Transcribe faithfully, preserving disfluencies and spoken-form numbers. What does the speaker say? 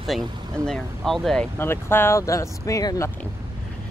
Thing in there all day. Not a cloud, not a smear, nothing.